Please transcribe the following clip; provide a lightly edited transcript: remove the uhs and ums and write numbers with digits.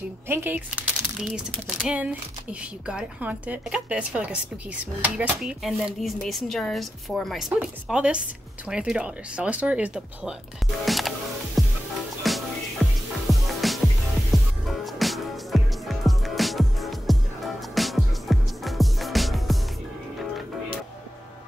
Pancakes, these to put them in if you got it haunted. I got this for like a spooky smoothie recipe, and then these mason jars for my smoothies. All this, $23. Dollar store is the plug.